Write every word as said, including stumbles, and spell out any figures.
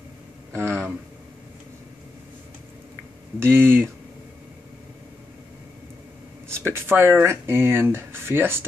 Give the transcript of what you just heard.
Um, the Spitfire and Fiesta.